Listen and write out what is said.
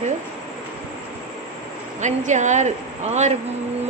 5 6 6.